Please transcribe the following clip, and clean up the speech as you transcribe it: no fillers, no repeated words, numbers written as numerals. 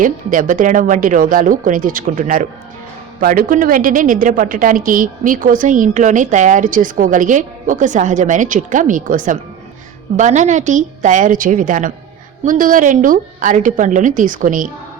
దెబ్బతినడం వంటి రోగాలు కొని తెచ్చుకుంటున్నారు. పడుకున్న వెంటనే నిద్ర పట్టడానికి మీకోసం ఇంట్లోనే తయారు చేసుకోగలిగే ఒక సహజమైన చిట్కా మీకోసం. బనానా టీ తయారు చేయ విధానం. ముందుగా 2 అరటి పండ్లను తీసుకొని.